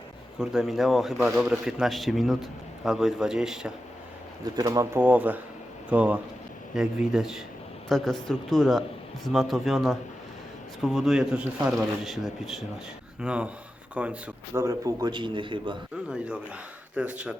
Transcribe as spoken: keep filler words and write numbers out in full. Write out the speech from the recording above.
Kurde, minęło chyba dobre piętnaście minut, albo i dwadzieścia. Dopiero mam połowę koła. Jak widać, taka struktura zmatowiona spowoduje to, że farba będzie się lepiej trzymać. No, w końcu. Dobre pół godziny chyba. No i dobra, teraz trzeba